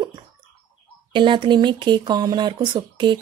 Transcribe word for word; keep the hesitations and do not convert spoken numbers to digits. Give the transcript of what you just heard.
எல்லாத்துலேயுமே கே காமனாக இருக்கும். So K.